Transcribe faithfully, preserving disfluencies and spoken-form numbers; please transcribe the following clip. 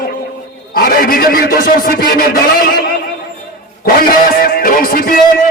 আর এই বিজেপির দোসর সিপিএম এর দালাল কংগ্রেস এবং সিপিএম।